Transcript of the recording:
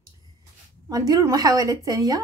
غنديروا المحاولة الثانية.